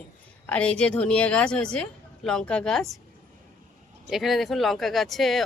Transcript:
আর এই যে ধনিয়া গাছ হয়েছে, লঙ্কা গাছ, এখানে দেখুন লঙ্কা গাছে।